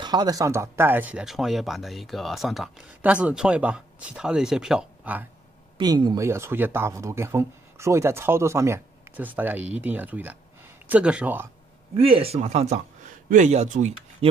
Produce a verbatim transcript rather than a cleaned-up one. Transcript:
它的上涨带起来创业板的一个上涨，但是创业板其他的一些票啊，并没有出现大幅度跟风，所以在操作上面，这是大家一定要注意的。这个时候啊，越是往上涨，越要注意。因